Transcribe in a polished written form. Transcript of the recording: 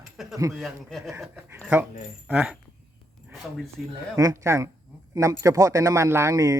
เปลือง เขา เลย อ่ะ ไม่ต้องเบนซินแล้ว หึช่างน้ำเฉพาะแต่น้ำมันล้างนี่